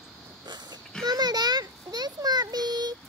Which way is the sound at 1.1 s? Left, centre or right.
Right.